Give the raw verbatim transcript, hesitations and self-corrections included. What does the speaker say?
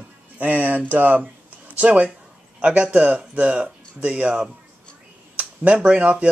And um, so anyway, I've got the, the, the um, membrane off the